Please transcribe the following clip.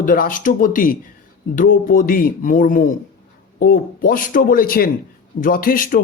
রাষ্ট্রপতি দ্রৌপদী মুর্মু ও স্পষ্ট বলেছেন, যথেষ্ট।